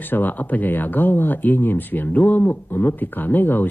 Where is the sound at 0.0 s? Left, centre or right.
Left.